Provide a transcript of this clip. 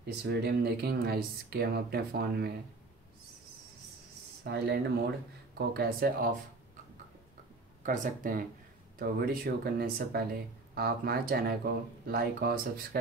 इस वीडियो में देखेंगे गाइस कि हम अपने फ़ोन में साइलेंट मोड को कैसे ऑफ कर सकते हैं। तो वीडियो शुरू करने से पहले आप हमारे चैनल को लाइक और सब्सक्राइब।